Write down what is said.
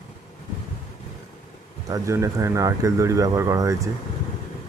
তার জন্য এখানে নারকেল দড়ি ব্যবহার করা হয়েছে।